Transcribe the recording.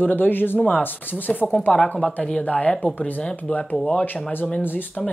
Dura 2 dias no máximo. Se você for comparar com a bateria da Apple, por exemplo, do Apple Watch, é mais ou menos isso também.